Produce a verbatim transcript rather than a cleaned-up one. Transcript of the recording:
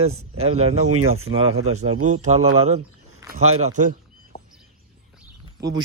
Evlerine un yapsınlar arkadaşlar. Bu tarlaların hayratı. Bu bu.